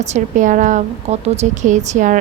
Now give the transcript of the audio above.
গাছের পেয়ারা কত যে খেয়েছি। আর।